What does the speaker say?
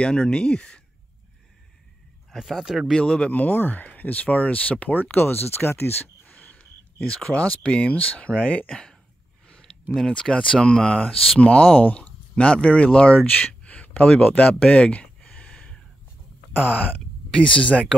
Underneath, I thought there'd be a little bit more as far as support goes. It's got these crossbeams, right? And then it's got some small, not very large, probably about that big, pieces that go.